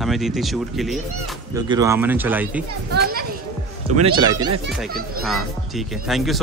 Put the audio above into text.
हमें दी थी शूट के लिए, जो कि रुहामा ने चलाई थी। तुम्हें ने चलाई थी ना इसकी साइकिल? हाँ ठीक है, thank you.